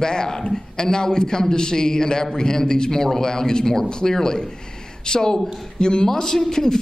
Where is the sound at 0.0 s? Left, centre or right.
Left.